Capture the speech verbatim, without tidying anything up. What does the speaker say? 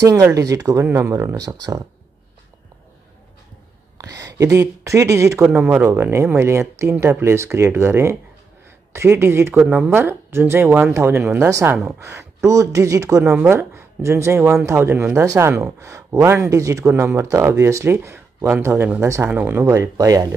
Single डिजिटको पनि number हुनसक्छ। यदि थ्री डिजिटको नम्बर हो भने मैले यहाँ तिनवटा प्लेस क्रिएट गरेँ। थ्री डिजिटको नम्बर जुन चाहिँ वान थाउजन्डभन्दा सानो, टु डिजिटको नम्बर जुन चाहिँ वान थाउजन्डभन्दा सानो, वान डिजिटको नम्बर त अभियसली वान थाउजन्डभन्दा सानो हुनु भइहाल्यो।